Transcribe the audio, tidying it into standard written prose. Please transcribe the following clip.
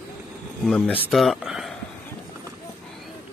На места.